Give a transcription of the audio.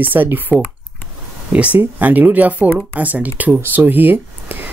Side 4, you see, and root ya 4, answer ndi 2. So here.